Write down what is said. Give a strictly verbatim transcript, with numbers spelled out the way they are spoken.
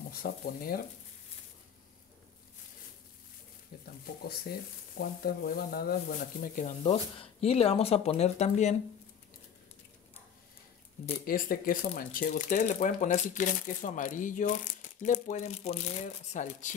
Vamos a poner, que tampoco sé cuántas rebanadas, bueno, aquí me quedan dos. Y le vamos a poner también de este queso manchego. Ustedes le pueden poner si quieren queso amarillo, le pueden poner salchicha.